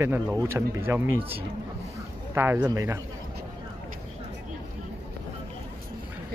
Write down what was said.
边的楼层比较密集，大家认为呢？